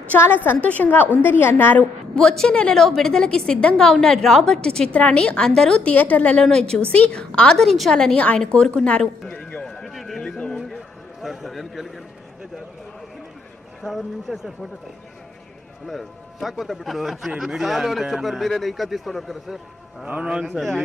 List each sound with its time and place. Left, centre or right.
0.4 s a woman's voice: left
2.1 s a woman's voice: centre
5.9 s a woman's voice: left
6.4 s a woman's voice: centre
7.6 s a man's voice: centre
7.9 s a woman's voice: centre
9.0 s a woman's voice: centre
9.6 s run: centre
11.2 s a sound: centre
13.8 s a man's voice: centre
15.9 s a man's voice: centre
20.1 s a man's voice: right